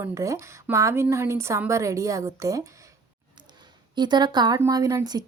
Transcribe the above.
ಮಾವಿನ ಹಣ್ಣಿನ ಸಾಂಬಾರು ರೆಡಿ ಆಗುತ್ತೆ. ಈ ಥರ ಕಾಡು ಮಾವಿನ ಹಣ್ಣು.